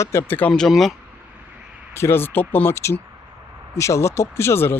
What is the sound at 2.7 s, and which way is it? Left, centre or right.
Speech, left.